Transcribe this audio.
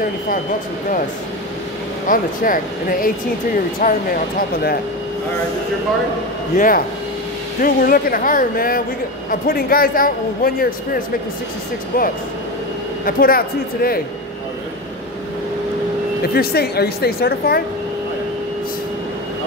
75 bucks with us on the check, and then 18 to your retirement on top of that. All right, this your card? Yeah. Dude, we're looking to hire, man. I'm putting guys out with 1 year experience making 66 bucks. I put out two today. Oh, really? If you're state, are you state certified? Oh, yeah.